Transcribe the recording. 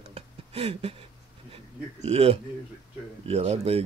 You could Yeah. music to him. Yeah, that'd be.